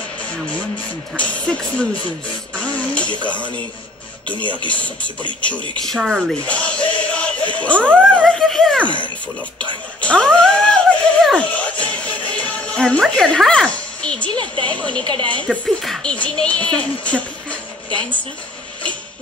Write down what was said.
Now one sometime. 6 losers. All right. ये कहानी दुनिया की सबसे बड़ी चोरी की। Charlie. Oh, look at him. Handful of diamonds. Oh, look at him. And look at her. Easy लगता है मोनी का dance. Deepika. Easy नहीं है। Is that Deepika? Dance ना।